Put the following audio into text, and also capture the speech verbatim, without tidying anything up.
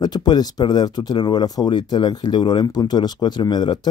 No te puedes perder tu telenovela favorita, El Ángel de Aurora, en punto de las cuatro y media de la tarde.